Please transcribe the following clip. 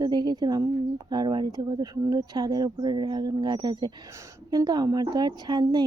দেখেছিলাম তার বাড়িতে কত সুন্দর ছাদের উপরে ড্রাগন গাছ আছে, কিন্তু আমার তো আর ছাদ নেই।